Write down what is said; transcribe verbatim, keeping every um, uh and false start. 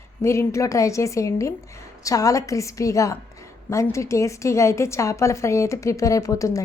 మీరు ఇంట్లో ట్రై చేసేయండి. చాలా క్రిస్పీగా మంచి టేస్టీగా అయితే చేపల ఫ్రై అయితే ప్రిపేర్ అయిపోతుంది.